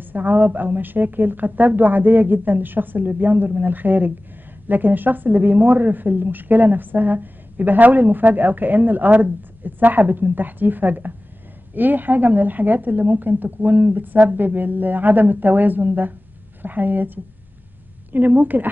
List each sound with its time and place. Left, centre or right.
0.0 s a woman's voice: right